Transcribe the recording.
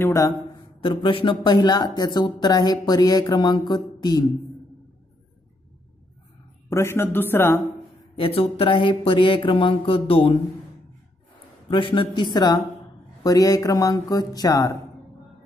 निवडा. तर प्रश्न पहिला, त्याचं उत्तर आहे पर्याय क्रमांक 3. प्रश्न दुसरा, याचं उत्तर आहे पर्याय क्रमांक 2. प्रश्न तिसरा, पर्याय क्रमांक 4.